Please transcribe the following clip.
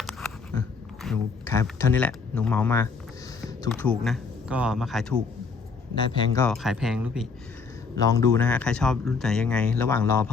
อ่ะหนูขายเท่านี้แหละ หนูเหมามา ถูกๆนะ ก็มาขายถูก ได้แพงก็ขายแพงลูกพี่ ลองดูนะฮะ ใครชอบรุ่นไหนยังไง ระหว่างรอ